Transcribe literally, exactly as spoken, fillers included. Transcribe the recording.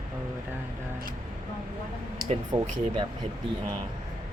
เออ ได้ได้ เป็น โฟร์ เค แบบ เอช ดี อาร์